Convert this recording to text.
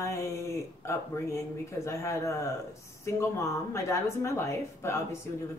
My upbringing, because I had a single mom. My dad was in my life, but obviously when you live